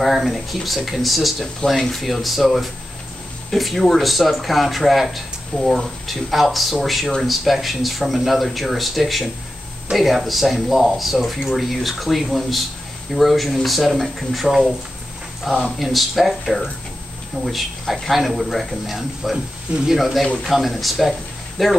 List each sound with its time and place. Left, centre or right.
0.0 s speech: centre